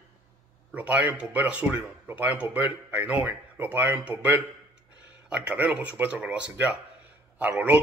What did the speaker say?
Lo paguen por ver a Sullivan, lo paguen por ver a Inoue, lo paguen por ver al Canelo, por supuesto que lo hacen ya, a Golovkin.